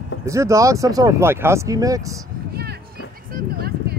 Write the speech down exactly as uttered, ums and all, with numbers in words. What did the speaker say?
Is your dog some sort of like husky mix? Yeah, she's mixed with Alaskan.